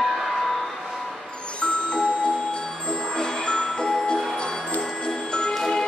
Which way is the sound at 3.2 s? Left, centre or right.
Left.